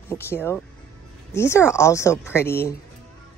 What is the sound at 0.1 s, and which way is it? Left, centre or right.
Speech, centre.